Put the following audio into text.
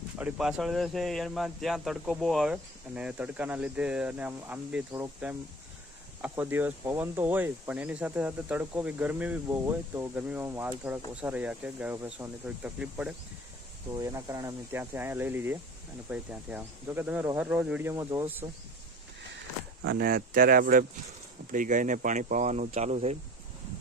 આપણી પાછળ જે છે એમાં ત્યાં તડકો બહુ આવે અને તડકાના લીધે અને આમ બી થોડોક ટાઈમ આખો દિવસ પવન તો હોય, પણ એની સાથે સાથે તડકો બી, ગરમી બી બહુ હોય, તો ગરમીમાં માલ થોડાક ઓછા રહ્યા કે ગાયો ભેંસોની થોડીક તકલીફ પડે, તો એના કારણે અમે ત્યાંથી અહીંયા લઈ લીધીએ અને પછી ત્યાંથી આમ. જો કે તમે હર રોજ વિડીયોમાં જોવો છો. અને અત્યારે આપણે આપણી ગાયને પાણી પાવાનું ચાલુ થઈ.